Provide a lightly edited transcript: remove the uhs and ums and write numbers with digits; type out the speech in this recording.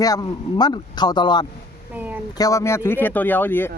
แค่มันเข้าตลอด แม่น แค่ว่าแม่ถือเคสตัวเดียวอีหลี